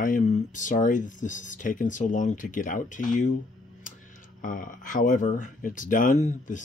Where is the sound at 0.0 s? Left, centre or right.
Left.